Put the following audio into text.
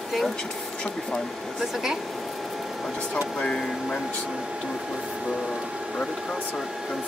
That should be fine. Yes. That's okay? I just hope they manage to do it with the rabbit car so it can